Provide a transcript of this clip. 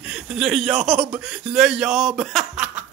Le yob! Le yob!